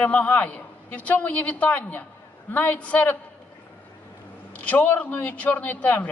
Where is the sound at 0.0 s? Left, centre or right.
Left.